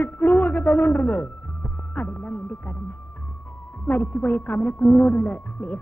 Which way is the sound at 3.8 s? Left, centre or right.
Left.